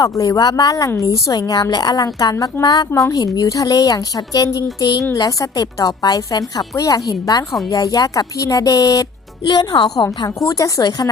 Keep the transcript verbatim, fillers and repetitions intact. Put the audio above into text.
บอกเลยว่าบ้านหลังนี้สวยงามและอลังการมากๆ มองเห็นวิวทะเลอย่างชัดเจนจริง ๆ และสเต็ปต่อไปแฟนคลับก็อยากเห็นบ้านของญาญ่ากับพี่ณเดชน์เรือนหอของทั้งคู่จะสวยขนาด